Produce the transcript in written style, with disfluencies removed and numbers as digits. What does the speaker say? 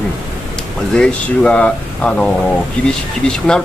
税収が厳しくなる。